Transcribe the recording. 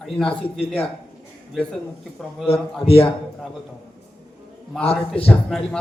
आणि नाशिक जिल्ह्यात व्यसनमुक्ती प्रबोधन अभियान राबवत आहोत. महाराष्ट्र शासनाने.